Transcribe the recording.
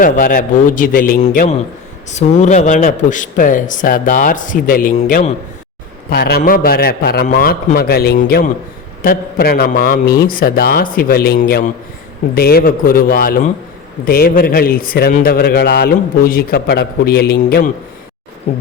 வர பூஜிதலிங்கம் சூரவன புஷ்ப சதார்சிதலிங்கம் பரமபர பரமாத்மகலிங்கம் தத் பிரணமாமி சதாசிவலிங்கம். தேவகுருவாலும் தேவர்களில் சிறந்தவர்களாலும் பூஜிக்கப்படக்கூடிய லிங்கம்.